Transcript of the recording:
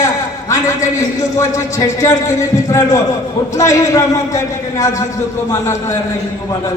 आणि त्यांनी हिंदुत्वाची छेडछाड केली. मित्रांनो, कुठलाही ब्राह्मण त्या ठिकाणी आज हिंदुत्व मानायला तयार नाही, हिंदू मानायला.